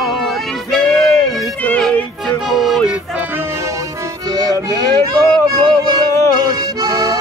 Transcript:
Девица и целуется, просится не добавлять.